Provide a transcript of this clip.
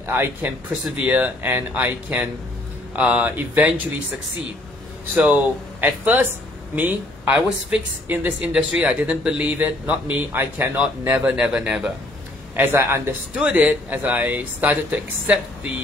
I can persevere and I can eventually succeed. So at first, me, I was fixed in this industry. I didn't believe it. Not me. I cannot. Never, never, never. As I understood it, as I started to accept the